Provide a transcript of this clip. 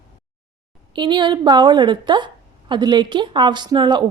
ഇനി ഒരു ബൗളെടുത്ത് അതിലേക്ക് ആവശ്യത്തിനുള്ള